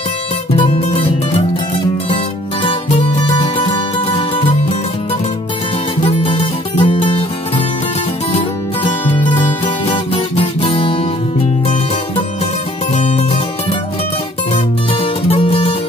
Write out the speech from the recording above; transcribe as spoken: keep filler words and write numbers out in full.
(no speech)